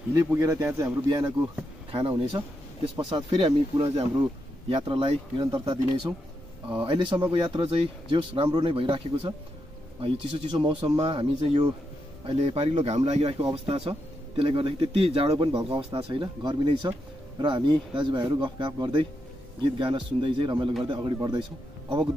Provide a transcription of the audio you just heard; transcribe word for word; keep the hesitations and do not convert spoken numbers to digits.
हिले पुगेर त्यहाँ चाहिँ हाम्रो बिहानको खाना हुनेछ। त्यस पश्चात फेरि हामी पुनः चाहिँ हाम्रो यात्रालाई निरन्तरता दिनेछौँ। अहिलेसम्मको यात्रा चाहिँ जे होस् राम्रो नै भइराखेको छ। यो चिसो चिसो मौसममा हामी चाहिँ यो अहिले पारिलो घाम लागिरहेको अवस्था छ, त्यसले गर्दाखेरि त्यति जाडो पनि भएको अवस्था छैन, गर्मी नै छ। र हामी दाजुभाइहरू गफगाफ गर्दै गीत गाना सुन्दै चाहिँ रमाइलो गर्दै अगाडि बढ्दैछौँ। अबको।